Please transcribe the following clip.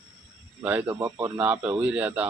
ભાઈ તો બપોરના આપે હુઈ રહ્યા હતા.